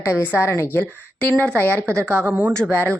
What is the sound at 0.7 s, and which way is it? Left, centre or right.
Speech, left.